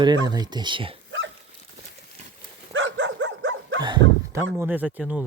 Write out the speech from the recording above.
Не знайти ще. Там вони затягнули.